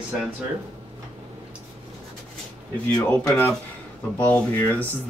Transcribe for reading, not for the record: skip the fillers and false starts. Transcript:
Sensor. If you open up the bulb here, this is